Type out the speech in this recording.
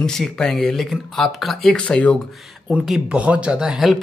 सीख पाएंगे, लेकिन आपका एक सहयोग उनकी बहुत ज़्यादा हेल्प।